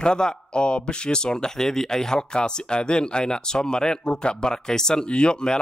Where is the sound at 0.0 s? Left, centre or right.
Centre.